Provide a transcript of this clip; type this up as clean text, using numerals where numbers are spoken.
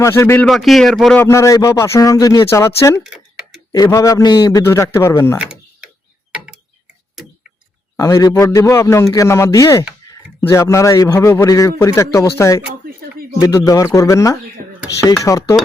মাসের বিল বাকি, এরপরেও আপনারা এইভাবে পার্শ্ব সংযোগ নিয়ে চালাচ্ছেন, এইভাবে আপনি বিদ্যুৎ রাখতে পারবেন না। আমি রিপোর্ট দিব, আপনি অঙ্গীকারনামা দিয়ে যে আপনারা এইভাবে পরিত্যক্ত অবস্থায় বিদ্যুৎ ব্যবহার করবেন না, সেই শর্ত।